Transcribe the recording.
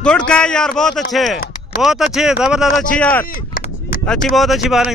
Good catch यार, बहुत अच्छे, बहुत अच्छे, जबरदस्त, अच्छी यार, अच्छी, बहुत अच्छी बॉलिंग।